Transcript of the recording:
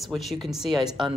Which you can see I